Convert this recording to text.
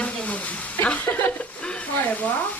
พอแล้วบ่